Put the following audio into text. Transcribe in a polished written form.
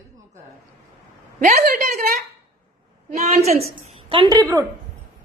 வேற சொல்லிட்டே இருக்கிறேன். Nonsense. Country fruit.